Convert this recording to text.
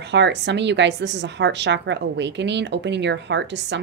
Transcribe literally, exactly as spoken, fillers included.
Heart. Some of you guys, this is a heart chakra awakening, opening your heart to some.